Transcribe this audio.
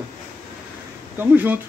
Tamo junto.